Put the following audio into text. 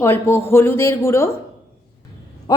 অল্প হলুদের গুঁড়ো।